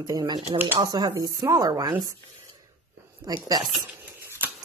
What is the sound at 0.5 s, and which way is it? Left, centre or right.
Speech, right.